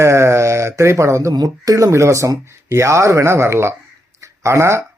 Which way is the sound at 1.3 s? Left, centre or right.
Right.